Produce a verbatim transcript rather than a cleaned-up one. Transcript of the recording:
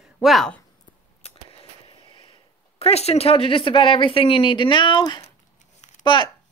Well, Christian told you just about everything you need to know, but